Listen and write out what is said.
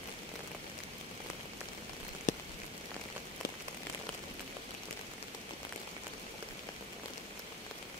(no speech)